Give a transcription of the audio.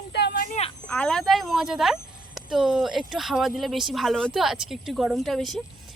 মানে আলাদাই মজাদার। তো একটু হাওয়া দিলে বেশি ভালো হতো, আজকে একটু গরমটা বেশি।